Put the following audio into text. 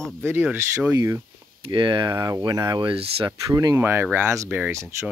Video to show you, yeah, when I was pruning my raspberries and showing.